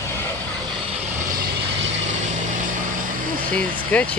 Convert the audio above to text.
She's good.